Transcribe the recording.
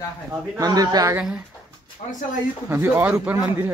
मंदिर पे आ गए हैं, अभी और ऊपर मंदिर है।